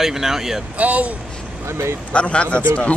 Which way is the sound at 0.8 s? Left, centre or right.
Right.